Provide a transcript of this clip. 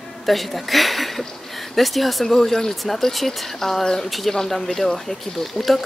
Takže tak. Nestihla jsem bohužel nic natočit, ale určitě vám dám video, jaký byl útok.